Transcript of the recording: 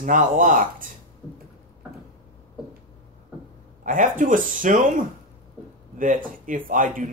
Not locked. I have to assume that if I do